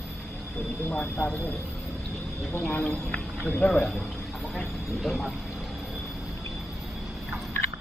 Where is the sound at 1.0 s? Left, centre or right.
Left.